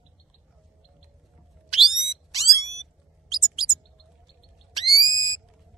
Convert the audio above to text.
(no speech)